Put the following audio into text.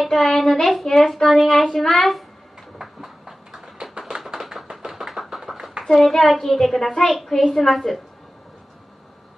藤彩乃です。よろしくお願いします。それでは聴いてください。クリスマス。